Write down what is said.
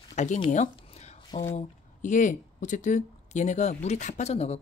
알갱이에요. 이게 어쨌든 얘네가 물이 다 빠져나가고.